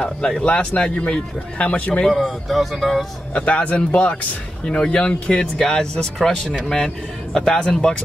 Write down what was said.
Like last night you made, how much you made? About $1,000. $1,000. You know, young kids, guys, just crushing it, man. $1,000.